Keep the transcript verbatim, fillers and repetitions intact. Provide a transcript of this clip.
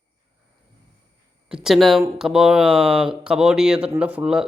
Kitchen കബോ cupboard ചെയ്തിട്ടുണ്ട് full.